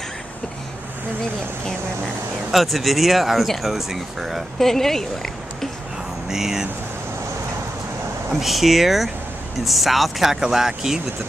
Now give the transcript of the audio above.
The video camera, Matthew. Oh, it's a video? I was posing for a... I know you were. Oh, man. I'm here in South Kakalaki with the